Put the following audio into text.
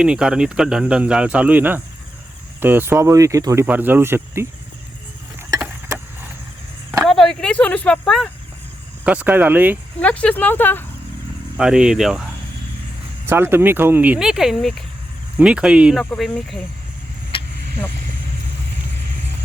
नाही, कारण इतका ढणढण जाळ चालू आहे ना, तर स्वाभाविक आहे थोडीफार जळू शकते. बाबा इकडे सोनूश बाप्पा. कस काय झालंय? लक्षच नव्हता. अरे देवा, चालतं, मी खाऊन घेईन. मी खाईन, मी खाईन. मी खाईन. नको बाई, मी खाईन, नको.